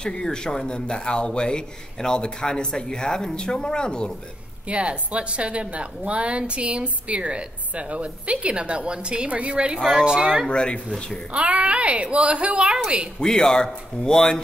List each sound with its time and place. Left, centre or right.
0.0 s speech: centre
4.6 s a woman's voice: right
10.5 s speech: left
11.3 s a woman's voice: right
13.2 s speech: centre